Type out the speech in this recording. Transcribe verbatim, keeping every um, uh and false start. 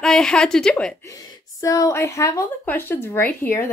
I had to do it. So I have all the questions right here.